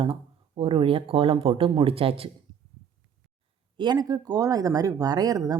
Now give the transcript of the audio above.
ஒரு வழியாக கோலம் போட்டு முடித்தாச்சு. எனக்கு கோலம் இதை மாதிரி வரைகிறது தான்.